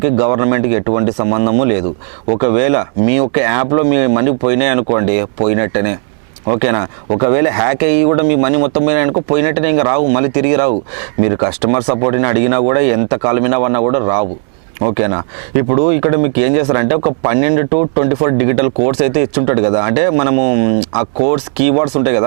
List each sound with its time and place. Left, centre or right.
0.0 s speech: right